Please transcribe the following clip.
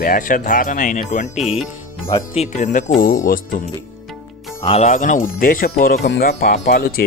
వేషధారణ అయినటువంటి భక్తి క్రిందకు వస్తుంది. అలాగున ఉద్దేశపూర్వకంగా పాపాలు.